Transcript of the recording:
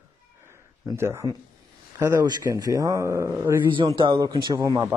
نتاعهم. هذا واش كان فيها révision تاعو، درك نشوفوه مع بعض.